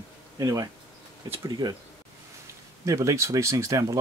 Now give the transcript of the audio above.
Anyway, it's pretty good. There are links for these things down below.